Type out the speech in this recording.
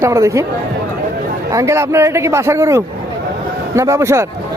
আমরা দেখি। আঙ্কেল, আপনার এটা কি বাসার গরু না ব্যবসার?